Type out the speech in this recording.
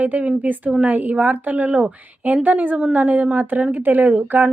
అయితే వినిపిస్తూ ఉన్నాయి. ఈ వార్తలలో ఎంత నిజముందనేది మాత్రానికి తెలియదు. కానీ.